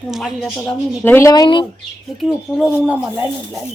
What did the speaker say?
મારી રાતો દામની. લઈ લેવાય નહીં. નીકળ્યું ફૂલો ઉનામાં લાઈન લાઈન.